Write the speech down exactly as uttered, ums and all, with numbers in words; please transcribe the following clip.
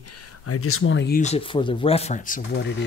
I just want to use it for the reference of what it is.